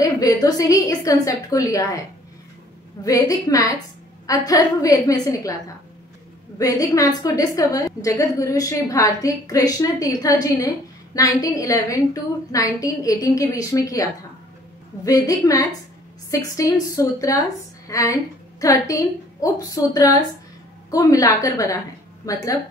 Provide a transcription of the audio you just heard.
वेदों से ही इस कंसेप्ट को लिया है। वैदिक मैथ्स अथर्ववेद में से निकला था। वैदिक मैथ्स को डिस्कवर जगत गुरु श्री भारती कृष्ण तीर्था जी ने 1911 टू 1918 के बीच में किया था। वैदिक मैथ्स 16 सूत्रास एंड 13 उपसूत्रास को मिलाकर बना है। मतलब।